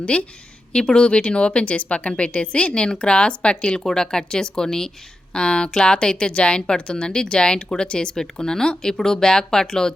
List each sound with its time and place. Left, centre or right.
0.0 s speech: left